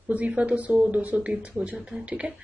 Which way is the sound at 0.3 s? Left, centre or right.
Right.